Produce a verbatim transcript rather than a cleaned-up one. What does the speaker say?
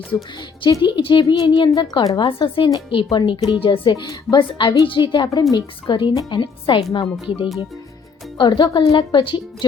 જેથી જે બી એની અંદર કડવાશ હશે ને એ પણ નીકળી જશે. બસ, આવી જ રીતે આપણે મિક્સ કરીને એને સાઈડમાં મૂકી દઈએ. અડધો કલાક પછી.